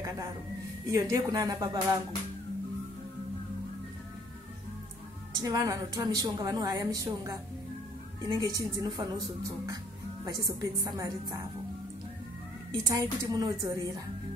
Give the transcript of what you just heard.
Yakadaro iyo ndeyekuna ana baba vangu. Tine vanhu vanotora mishonga, vanohaya mishonga inenge ichinzi inofanira kuzodzoka, vachizopedzisa mari dzavo. Itai kuti munodzorera.